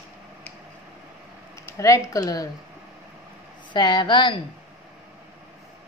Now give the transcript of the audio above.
Red color. 7.